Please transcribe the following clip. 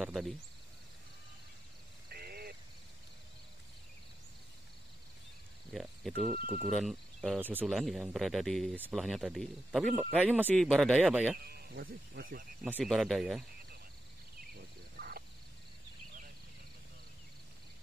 Tadi. Ya, itu guguran susulan yang berada di sebelahnya tadi. Tapi kayaknya masih baradaya, Pak ya? Masih. Masih baradaya.